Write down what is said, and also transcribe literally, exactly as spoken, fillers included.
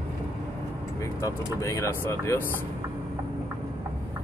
Comigo tá tudo bem, graças a Deus.